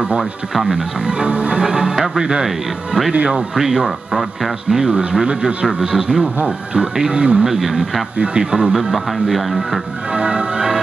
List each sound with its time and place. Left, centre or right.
0.2 s speech: centre
1.0 s speech: right
2.0 s speech: centre
4.8 s speech: centre
7.4 s speech: centre
8.2 s speech: right
8.7 s speech: centre
10.1 s music: right